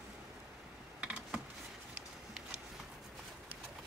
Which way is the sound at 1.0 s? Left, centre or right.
Centre.